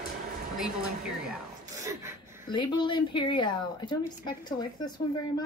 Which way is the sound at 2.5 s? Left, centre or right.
Centre.